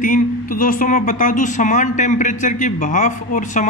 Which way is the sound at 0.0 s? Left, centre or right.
Left.